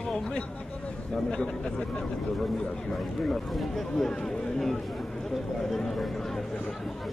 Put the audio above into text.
Mamy dowódcę Sławomira Szmajdy, ma ona nie jest wysoka, ale.